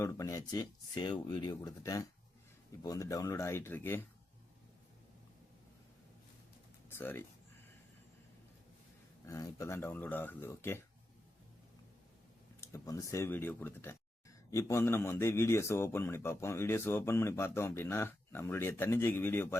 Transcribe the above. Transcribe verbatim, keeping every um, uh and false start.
Download பண்ணியாச்சு. Save video கொடுத்துட்டேன். இப்போ வந்து டவுன்லோட் ஆகிட்டு இருக்கு. சாரி, இப்போ தான் டவுன்லோட் ஆகுது. ஓகே, இப்போ வந்து சேவ் வீடியோ கொடுத்துட்டேன். இப்போ வந்து நம்ம வந்து வீடியோஸை ஓப்பன் பண்ணி பார்ப்போம். வீடியோஸ் ஓப்பன் பண்ணி பார்த்தோம் அப்படின்னா நம்மளுடைய தண்ணிஜெக்கு வீடியோ.